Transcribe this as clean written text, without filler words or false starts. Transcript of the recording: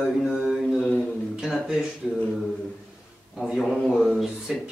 Une canne à pêche de environ 7